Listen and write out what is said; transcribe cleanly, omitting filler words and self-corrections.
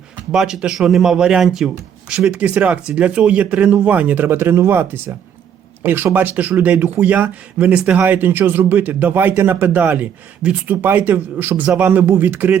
Бачите, що нема варіантів, швидкість реакції. Для цього є тренування, треба тренуватися. Якщо бачите, що людей дохуя, ви не встигаєте нічого зробити, давайте на педалі, відступайте, щоб за вами був відкритий.